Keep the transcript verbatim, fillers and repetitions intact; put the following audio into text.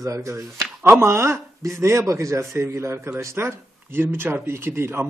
Arkadaşlar. Ama biz neye bakacağız sevgili arkadaşlar? yirmi çarpı iki değil ama.